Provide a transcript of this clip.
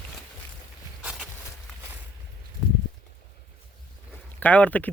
काय वाटतं? किती?